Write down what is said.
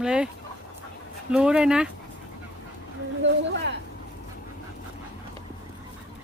เลย รู้ด้วยนะ รู้อ่ะ